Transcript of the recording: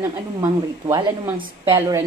ng anumang ritual, anumang spell, or